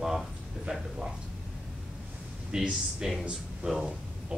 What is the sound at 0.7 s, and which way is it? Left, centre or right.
Speech, right.